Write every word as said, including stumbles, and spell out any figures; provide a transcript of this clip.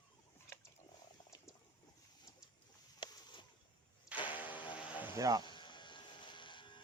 พี่น้อง